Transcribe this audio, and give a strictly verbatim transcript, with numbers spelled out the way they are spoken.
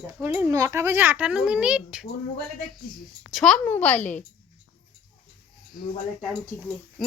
বলে নটা বেজে আটান্ন মিনিট। কোন মোবাইলে দেখছিস? সব মোবাইলে। মোবাইলের টাইম ঠিক নেই।